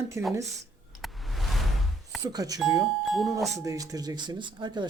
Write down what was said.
Ventiliniz su kaçırıyor. Bunu nasıl değiştireceksiniz? Arkadaşlar.